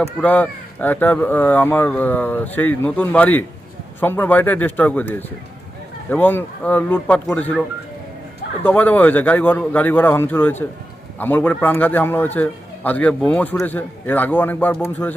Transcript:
পুরা একটা আমার সেই নতুন বাড়ি সম্পূর্ণ বাড়িটাই ডিস্ট্রয় করে দিয়েছে এবং লুটপাট করেছিল, দফা দফা হয়েছে, গাড়ি ঘোড়া ভাঙচুর হয়েছে, আমার উপরে প্রাণঘাতী হামলা হয়েছে, আজকে বোমও ছুঁড়েছে, এর আগেও অনেকবার বোম ছুঁড়েছে।